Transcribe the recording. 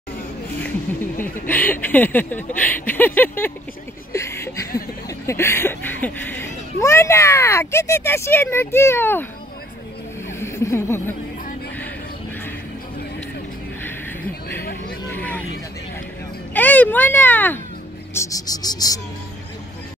Mona, ¿qué te está haciendo el tío? ¡Ey, Mona!